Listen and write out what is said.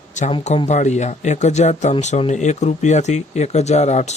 જામખંભાળિયા 1301 રૂપિયાથી 1800.